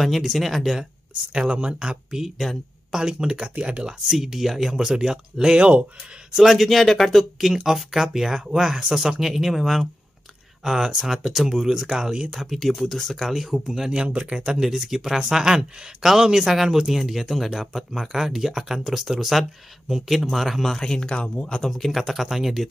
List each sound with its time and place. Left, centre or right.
0.0 s speech: centre
1.5 s speech: right
2.0 s speech: centre
3.3 s speech: right
4.2 s speech: centre
5.6 s speech: right
6.3 s speech: centre
7.4 s speech: centre
12.4 s speech: centre
13.8 s speech: right
14.5 s speech: centre
20.7 s speech: centre
21.2 s speech: left
21.6 s speech: centre